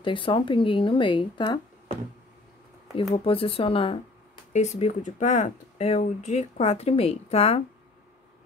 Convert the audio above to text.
Tem só um pinguinho no meio, tá? E vou posicionar esse bico de pato, é o de 4,5, tá?